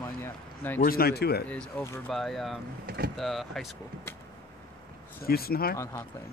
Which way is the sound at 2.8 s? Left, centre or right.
Right.